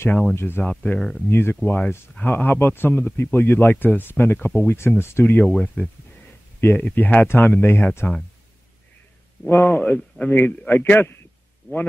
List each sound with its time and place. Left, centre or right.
0.2 s speech: left
0.7 s speech: centre
1.3 s speech: left
1.6 s speech: centre
5.4 s speech: centre
6.6 s speech: left
8.0 s speech: centre
9.5 s speech: left